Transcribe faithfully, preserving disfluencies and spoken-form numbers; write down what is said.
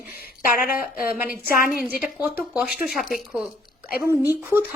তারা মানে জানেন যে এটা কত কষ্ট সাপেক্ষ এবং নিখুঁত।